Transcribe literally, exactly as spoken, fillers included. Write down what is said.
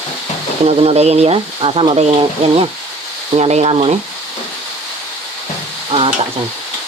Kena guna bearing dia. Ha, sama bearing yang, yang ni lah. Ni yang bearing lama ni. Ha, tak macam ni.